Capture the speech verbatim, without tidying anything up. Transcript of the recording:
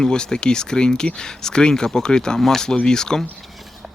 В ось такій скриньці. Скринька покрита масловіском.